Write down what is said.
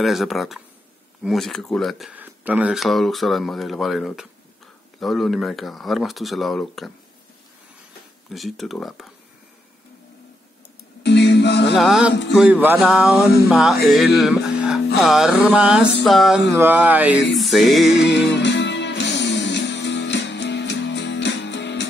Tere, sõbrad, muusikakuulajad. Tänaseks lauluks olen ma teile valinud laulu nimega Armastuse lauluke. Ja siit ta tuleb. Vana kui vana on ma ilm, armastan vaid sind.